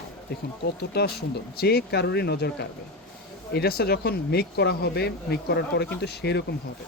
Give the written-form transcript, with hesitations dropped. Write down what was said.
দেখুন কতটা সুন্দর, যে কারোরই নজর কাড়বে। এই ড্রেসটা যখন মেক করা হবে, মেক করার পরে কিন্তু সেরকম হবে।